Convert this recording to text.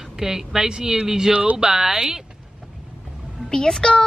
Oké, wij zien jullie zo bij Bioscoop.